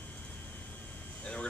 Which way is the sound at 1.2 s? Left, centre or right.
Left.